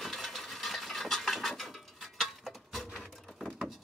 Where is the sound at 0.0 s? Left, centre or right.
Centre.